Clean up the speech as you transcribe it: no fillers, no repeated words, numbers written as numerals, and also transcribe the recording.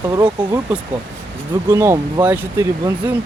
Року випуску з двигуном 2.4 бензин.